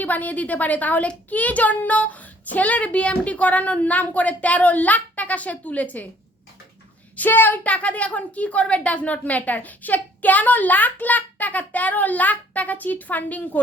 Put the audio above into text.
বানিয়ে দিতে পারে, তাহলে কি জন্য ছেলের বিএমটি করানোর নাম করে 13 লাখ টাকা সে তুলেছে? সে ওই টাকা দিয়ে এখন কি করবে does not matter. সে কেন লাখ লাখ টাকা, 13 লাখ টাকা চিট ফান্ডিং?